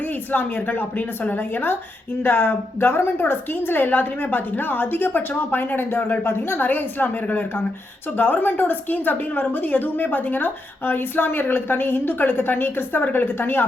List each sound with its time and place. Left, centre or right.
0.3 s a woman's voice: left